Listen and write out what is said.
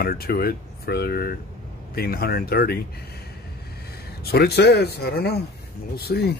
To it for being 130. That's what it says. I don't know. We'll see.